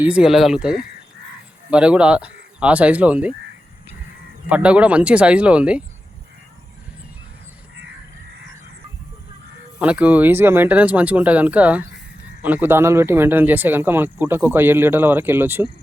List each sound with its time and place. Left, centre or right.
0.0 s speech: centre
4.4 s speech: centre
9.7 s speech: centre